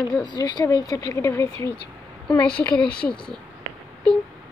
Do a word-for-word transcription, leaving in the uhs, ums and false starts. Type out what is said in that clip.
Justamente só pra gravar esse vídeo. Uma xícara chique. Pim.